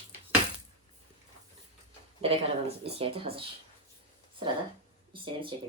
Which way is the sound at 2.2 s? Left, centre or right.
Right.